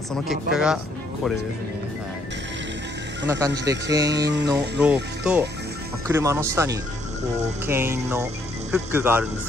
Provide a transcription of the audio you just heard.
その結果がこれですね。はい、こんな感じで牽引のロープと、車の下にこう牽引のフックがあるんです。